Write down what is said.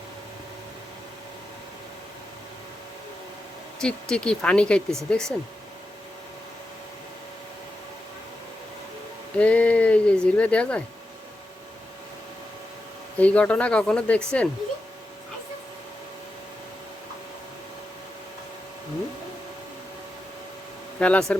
টিকটিকি পানি খাইতেছে, দেখছেন? এই যে জিরবে দেওয়া যায়। এই ঘটনা কখনো দেখছেন? প্যালাসের।